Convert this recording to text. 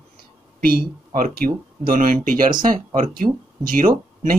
P और Q दोनों integers हैं और Q 0 नहीं।